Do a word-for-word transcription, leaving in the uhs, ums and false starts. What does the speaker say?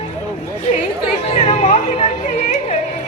ಶ್ರೀಕೃಷ್ಣನ ಮಾತಿನಂತೆಯೇ.